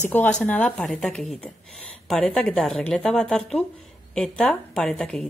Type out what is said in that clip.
Hasiko gazena da paretak egiten. Paretak da regleta bat hartu eta paretak egiten.